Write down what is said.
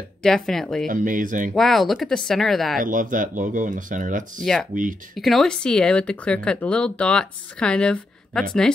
Definitely. Amazing. Wow, look at the center of that. I love that logo in the center. That's sweet. You can always see it with the clear cut, the little dots kind of. That's nice.